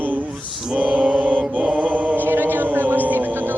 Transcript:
Свободу. Щиро дякуємо всім, хто.